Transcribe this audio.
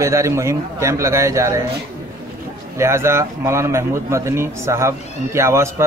बेदारी मुहिम कैंप लगाए जा रहे हैं। लिहाजा मौलाना महमूद मदनी साहब उनकी आवाज़ पर।